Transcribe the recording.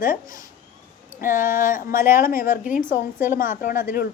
Malayalam evergreen സോങ്സുകൾ മാത്രമാണ് അതിൽ.